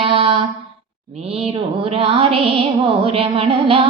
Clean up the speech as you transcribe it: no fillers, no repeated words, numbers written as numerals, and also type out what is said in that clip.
మీరు రారే ఓ రమణులారా.